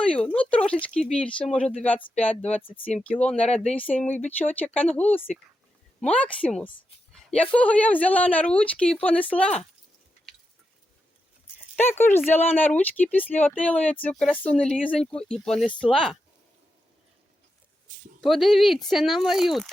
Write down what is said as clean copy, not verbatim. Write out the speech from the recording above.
Ну, трошечки більше, може, 25-27 кіло, народився і мій бичочок ангусик Максимус, якого я взяла на ручки і понесла. Також взяла на ручки після отелу я цю красуну Лізоньку і понесла. Подивіться на мою.